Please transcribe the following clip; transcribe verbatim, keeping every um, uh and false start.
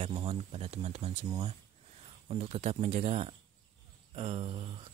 Mohon kepada teman-teman semua untuk tetap menjaga eh,